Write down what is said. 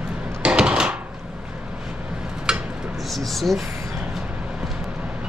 This is safe.